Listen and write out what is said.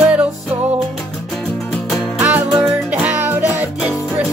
Little soul. I learned how to disrespect.